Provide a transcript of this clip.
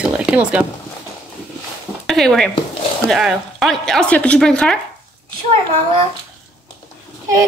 Okay, let's go. Okay, we're here. On the aisle. Alcia, could you bring the cart? Sure, Mama. Here you